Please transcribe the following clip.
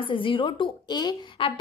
से 0 to A।